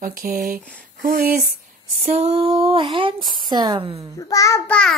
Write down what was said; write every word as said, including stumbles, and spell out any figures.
Okay, who is so handsome? Baba.